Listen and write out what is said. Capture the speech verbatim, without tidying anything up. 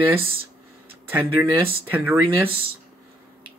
Tenderness, tenderiness.